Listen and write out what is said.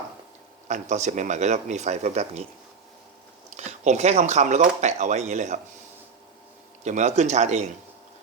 อันตอนเสียบใหม่ๆก็จะมีไฟแวบๆอย่างนี้ ผมแค่คลำๆแล้วก็แปะเอาไว้อย่างนี้เลยครับ เดี๋ยวมันก็ขึ้นชาร์จเอง